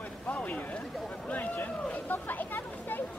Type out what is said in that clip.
Gebouw hier, hè? Het pleintje. Hey, papa, ik ga nog steeds.